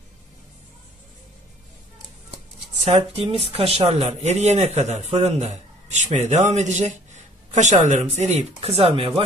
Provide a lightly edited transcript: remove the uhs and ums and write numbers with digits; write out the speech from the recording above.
Serptiğimiz kaşarlar eriyene kadar fırında pişmeye devam edecek. Kaşarlarımız eriyip kızarmaya